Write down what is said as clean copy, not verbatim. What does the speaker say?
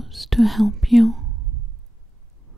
To help you.